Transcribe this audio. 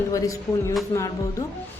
1.5 spoon use ಮಾಡ್ಬೋದು.